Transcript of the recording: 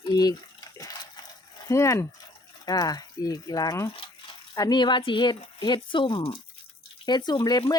อีกเฮือนค่ะ อีกหลัง อันนี้ว่าสิเฮ็ดซุ้มเล็บมือ